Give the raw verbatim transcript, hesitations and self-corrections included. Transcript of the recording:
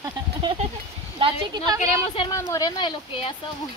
La chiquita no queremos ser más morena de lo que ya somos.